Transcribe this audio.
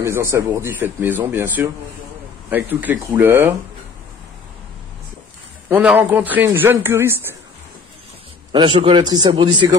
Maison Sabourdy, faite maison, bien sûr, avec toutes les couleurs. On a rencontré une jeune curiste à la chocolaterie Sabourdi. C'est